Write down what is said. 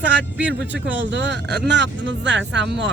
Saat 1.30 oldu. Ne yaptınız dersen.